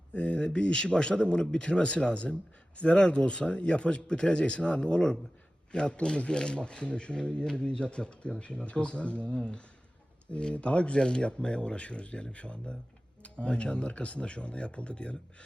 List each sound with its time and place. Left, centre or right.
0.1 s speech: left